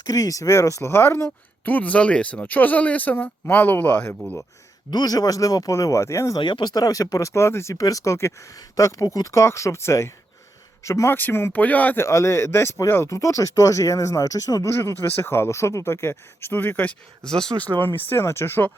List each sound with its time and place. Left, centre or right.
0.0 s speech: left
4.9 s speech: left
6.3 s speech: left
11.1 s speech: left
11.9 s speech: left
14.7 s speech: left
17.2 s speech: centre
17.7 s speech: left